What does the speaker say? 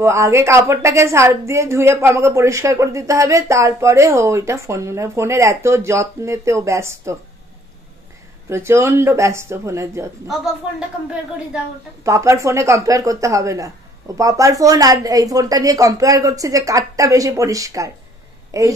আগে কাপড়টাকে সার্ফ দিয়ে ধুয়ে আমাকে পরিষ্কার করে দিতে হবে, তারপরে ওইটা ফোনের এত যত্নেতেও ব্যস্ত, প্রচন্ড ব্যস্ত ফোনের যত্ন। বাবা ফোনটা কম্পেয়ার করে দাও ওটা। পাপার ফোনে কম্পেয়ার করতে হবে না, ও পাপার ফোন আর এই ফোনটা নিয়ে কম্পেয়ার করছে যে কারটা বেশি পরিষ্কার। এই।